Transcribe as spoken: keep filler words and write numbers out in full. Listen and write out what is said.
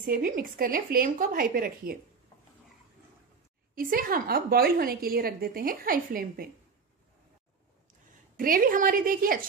इसे भी मिक्स कर लें। फ्लेम को अब हाई पे रखिए। इसे हम अब बॉईल होने के लिए रख देते हैं हाई फ्लेम पे। ग्रेवी हमारी देखिए अच्छी।